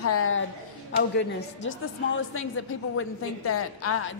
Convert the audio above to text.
Had, oh goodness, just the smallest things that people wouldn't think that I,